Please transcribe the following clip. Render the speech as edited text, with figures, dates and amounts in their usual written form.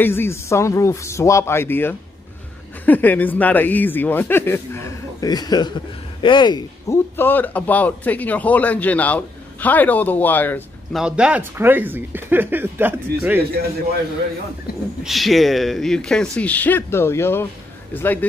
Crazy sunroof swap idea, and it's not an easy one. Hey, who thought about taking your whole engine out, hide all the wires? Now that's crazy. That's crazy. You see the wires already on. Shit, you can't see shit though, yo. It's like this.